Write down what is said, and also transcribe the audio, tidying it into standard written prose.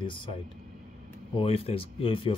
This side, or if you have